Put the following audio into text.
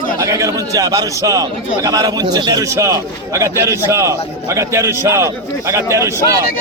আগে 1150, 1200, আগে 1250, 1300, আগে 1300, আগে 1300, আগে 1300।